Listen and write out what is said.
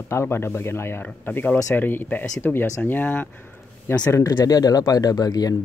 Total pada bagian layar. Tapi kalau seri IPS itu biasanya yang sering terjadi adalah pada bagian